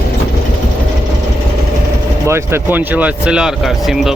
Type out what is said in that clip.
Бачите, кончилась солярка, всім до.